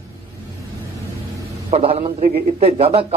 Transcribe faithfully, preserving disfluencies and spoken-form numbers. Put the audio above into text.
प्रधानमंत्री के इतने ज्यादा।